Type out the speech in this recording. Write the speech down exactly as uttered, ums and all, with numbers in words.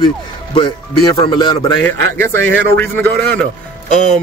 But being from Atlanta, but I, ain't, I guess I ain't had no reason to go down there. Um.